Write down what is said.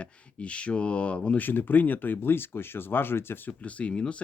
І що воно ще не прийнято і близько, що зважуються всі плюси і мінуси.